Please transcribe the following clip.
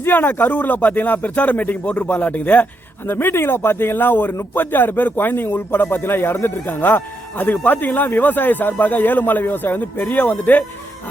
விஜயானா கரூரில் பார்த்தீங்கன்னா பிரச்சார மீட்டிங் போட்டிருப்பாங்களாட்டுங்குது. அந்த மீட்டிங்கில் பார்த்தீங்கன்னா ஒரு 36 பேர் குழந்தைங்க உள்பட பார்த்தீங்கன்னா இறந்துட்டு இருக்காங்க. அதுக்கு பார்த்தீங்கன்னா விவசாய சார்பாக ஏழுமலை விவசாயம் வந்து பெரிய வந்துட்டு